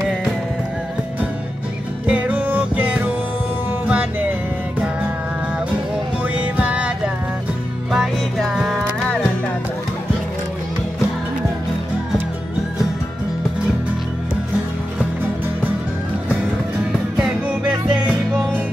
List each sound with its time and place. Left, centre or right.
2.0 s music: right
6.2 s music: centre
7.9 s music: centre
17.2 s music: centre
17.6 s music: right